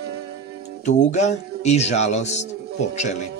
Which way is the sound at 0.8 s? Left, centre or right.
Left.